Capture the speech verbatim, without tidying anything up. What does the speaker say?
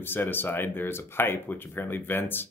Set aside, there is a pipe which apparently vents.